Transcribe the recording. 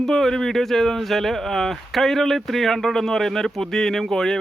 മുമ്പ് ഒരു വീഡിയോ ചെയ്തതെന്ന് വെച്ചാൽ കൈരളി 300 എന്ന് പറയുന്ന ഒരു പുതിയ ഇനം കോഴിയെ.